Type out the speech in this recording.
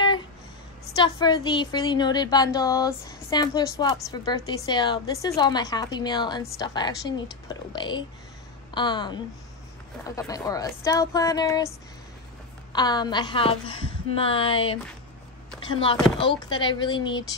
Stuff for the Freely Noted bundles, sampler swaps for birthday sale. This is all my Happy Mail and stuff I actually need to put away. I've got my Aura Estelle planners. I have my Hemlock and Oak that I really need.